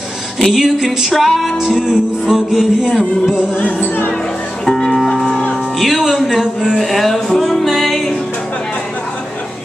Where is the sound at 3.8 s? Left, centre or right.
Left.